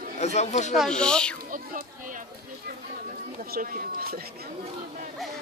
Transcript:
Zauważymy. Na wszelki wypadek.